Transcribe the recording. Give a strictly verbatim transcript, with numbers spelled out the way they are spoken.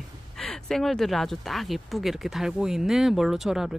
생얼들을 아주 딱 예쁘게 이렇게 달고 있는 멀로 철화로.